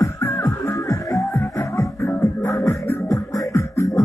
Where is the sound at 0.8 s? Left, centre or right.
Left.